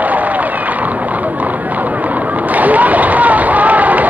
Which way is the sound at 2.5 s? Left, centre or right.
Right.